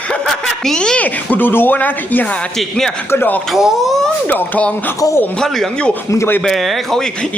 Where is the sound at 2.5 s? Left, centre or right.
Centre.